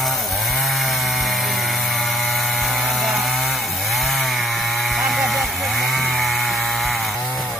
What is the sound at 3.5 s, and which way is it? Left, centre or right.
Chainsaw, centre.